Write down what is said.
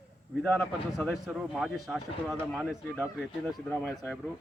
ವಿಧಾನ ಪರಿಷತ್ ಸದಸ್ಯರು, ಮಾಜಿ ಶಾಸಕರು ಆದ ಮಾನ್ಯ ಶ್ರೀ ಡಾಕ್ಟರ್ ಯತೀಂದ್ರ ಸಿದ್ದರಾಮಯ್ಯ ಸಾಹೇಬರು.